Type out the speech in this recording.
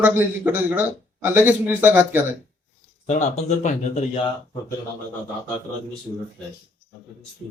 टाकले तिकडं तिकडं आणि लगेच मुलीचा घात केलाय. कारण आपण जर पाहिलं तर या प्रकरणाला आता 18 दिवस उलटले आहेत. 18 दिवस.